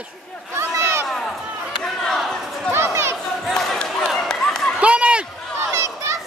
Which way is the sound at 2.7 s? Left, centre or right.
Right.